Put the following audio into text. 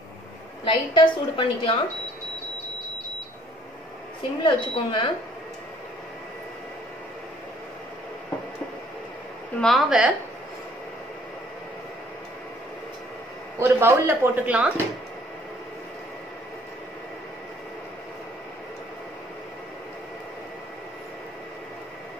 லைட்டாக சூடு பண்ணிக்கலாம். சிம்மில் வச்சுக்கோங்க. மாவை ஒரு பவுலில் போட்டுக்கலாம்.